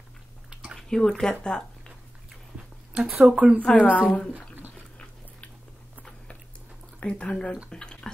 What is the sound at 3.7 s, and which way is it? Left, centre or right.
Speech, left.